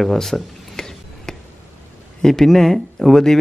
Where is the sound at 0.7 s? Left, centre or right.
Centre.